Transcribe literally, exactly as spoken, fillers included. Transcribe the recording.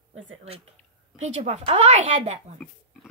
Was it like Peach Buff? Oh, I had that one.